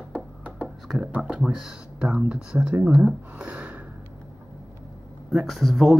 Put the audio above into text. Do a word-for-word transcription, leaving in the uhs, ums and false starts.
Let's get it back to my standard setting there. Next is volume.